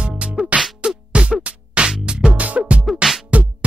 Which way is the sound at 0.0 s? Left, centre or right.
Right.